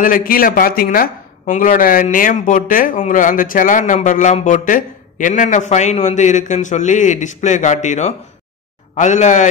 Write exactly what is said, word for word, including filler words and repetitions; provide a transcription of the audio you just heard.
அதில் கீழே பார்த்தீங்கன்னா உங்களோட நேம் போட்டு உங்களோட அந்த செலான் நம்பர்லாம் போட்டு என்னென்ன ஃபைன் வந்து இருக்குன்னு சொல்லி டிஸ்பிளே காட்டிடும். அதில்.